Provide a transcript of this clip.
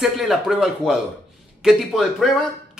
Hacerle la prueba al jugador. ¿Qué tipo de prueba?